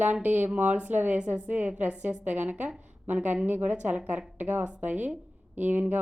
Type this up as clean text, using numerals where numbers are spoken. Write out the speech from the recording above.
ఇలాంటి మౌల్డ్స్లో వేసేసి ప్రెస్ చేస్తే కనుక మనకు అన్నీ కూడా చాలా కరెక్ట్గా వస్తాయి, ఈవెన్గా.